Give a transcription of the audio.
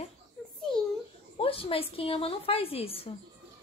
Sim. Oxe, mas quem ama não faz isso.